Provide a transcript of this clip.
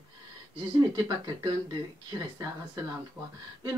Jésus n'était pas quelqu'un qui restait à un seul endroit.